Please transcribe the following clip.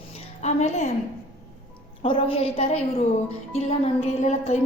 ಆಮೇಲೆ ಅವ್ರು ಹೇಳ್ತಾರೆ, ಇವರು ಇಲ್ಲ, ನನಗೆ ಇಲ್ಲೆಲ್ಲ ಕೈ.